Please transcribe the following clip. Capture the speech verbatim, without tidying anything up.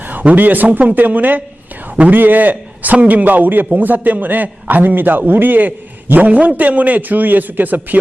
우리의 성품 때문에, 우리의 섬김과 우리의 봉사 때문에 아닙니다. 우리의 영혼 때문에 주 예수께서 피